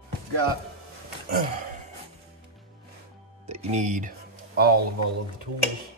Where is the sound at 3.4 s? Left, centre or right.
Right.